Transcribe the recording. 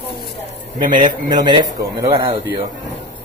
Me lo merezco, me lo he ganado, tío.